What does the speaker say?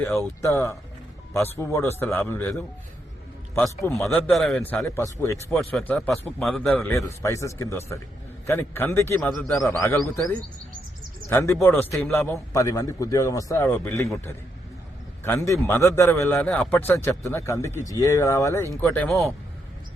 ఉత్త పసుపు బోర్డు వస్తే లాభం లేదు. పసుపు మద్దతు ధర పెంచాలి, పసుపు ఎక్స్పోర్ట్స్ పెంచాలి. పసుపుకు మద్దతు ధర లేదు, స్పైసెస్ కింద వస్తుంది. కానీ కందికి మద్దతు ధర రాగలుగుతుంది. కంది బోర్డు వస్తే ఏం లాభం? 10 మందికి ఉద్యోగం వస్తే ఆడ బిల్డింగ్ ఉంటుంది. కంది మద్దతు ధర వెళ్ళాలి. అప్పటి చెప్తున్నా, కందికి జిఏ రావాలి. ఇంకోటేమో.